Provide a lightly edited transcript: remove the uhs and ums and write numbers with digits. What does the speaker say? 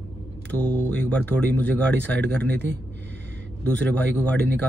तो एक बार थोड़ी मुझे गाड़ी साइड करनी थी, दूसरे भाई को गाड़ी निकाल।